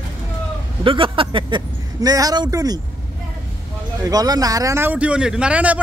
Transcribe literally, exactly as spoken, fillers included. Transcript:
ଡୁଗ ନେହାର ଉଠୁନି, ଗଲା ନାରାୟଣ ଉଠିବନି ଏଠି। ନାରାୟଣ।